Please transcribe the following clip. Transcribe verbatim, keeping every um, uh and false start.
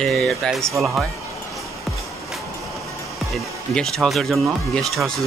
Tiles বলা হয় guest হাউসের জন্য, গেস্ট হাউসের।